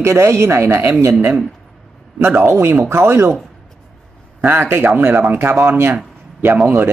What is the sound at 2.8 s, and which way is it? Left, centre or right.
Speech, right.